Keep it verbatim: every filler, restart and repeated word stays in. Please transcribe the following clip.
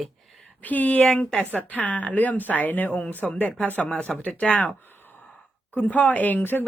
เพียงแต่ศรัทธาเลื่อมใสในองค์สมเด็จพระสัมมาสัมพุทธเจ้า คุณพ่อเองซึ่ง